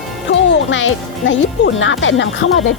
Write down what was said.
ถูกในญี่ปุ่นนะ แต่นำเข้ามาใน